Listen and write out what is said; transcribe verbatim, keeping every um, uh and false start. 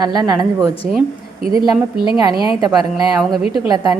நல்லா நனைஞ்சு போச்சு. இது இல்லாமல் பிள்ளைங்க அநியாயத்தை பாருங்களேன். அவங்க வீட்டுக்குள்ளே தண்ணி.